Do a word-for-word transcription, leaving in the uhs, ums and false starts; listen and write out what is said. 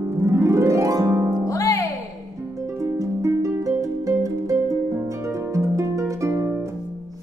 Olé!